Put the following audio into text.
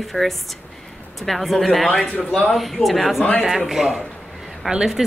First, Deval's in the back. Lying to the vlog? You Deval's in the back. Our lift is.